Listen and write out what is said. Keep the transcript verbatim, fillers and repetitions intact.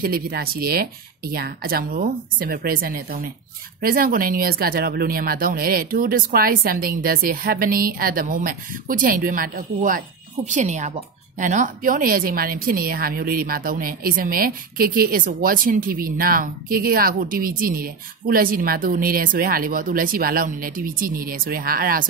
ဖြစ်လေဖြစ်တာရှိတဲ့အရာအကြောင်းမလို့ simple present နဲ့သုံးတယ်။ Present continuous ကကျတော့ဘယ်လိုနေရာမှာသုံးလဲတဲ့ to describe something that is happening at the moment ခုချိန်အတွင်းမှာတခုကခုဖြစ်နေတာပေါ့အဲနော်ပြောနေတဲ့အချိန်မှာတင်ဖြစ်နေတဲ့ဟာမျိုးလေးတွေမှာသုံးတယ်။ Example K K is watching T V now. K K ကအခု T V ကြည့်နေတယ်ခုလက်ရှိဒီမှာသူနေတယ်ဆိုတဲ့ဟာလေးပေါ့သူလက်ရှိပါလောက်နေလဲ T V ကြည့်နေတယ်ဆိုတဲ့ဟာအဲ့ဒါဆို။